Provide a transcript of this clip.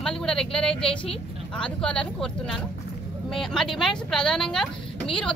మమ్మల్ని కూడా రెగ్యులరైజ్ చేసి ఆదుకోవాలని కోరుతున్నాను. మా డిమాండ్స్ ప్రధానంగా మీరు.